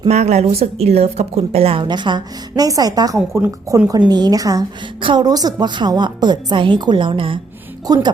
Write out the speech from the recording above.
มากและรู้สึก in love กับคุณไปแล้วนะคะ ในสายตาของคุณคนคนนี้นะคะ เขารู้สึกว่าเขาอะเปิดใจให้คุณแล้วนะ คุณกับ